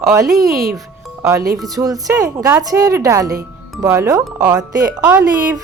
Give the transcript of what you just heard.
Olive. Olive ঝুলছে গাছের ডালে, বলো অতে অলিভ।